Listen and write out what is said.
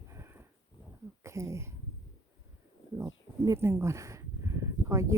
โอเค หลบนิดนึงก่อน ขอยื